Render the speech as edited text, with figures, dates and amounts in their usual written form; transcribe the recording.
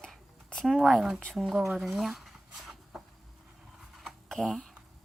친구가 이건 준 거거든요. 이렇게.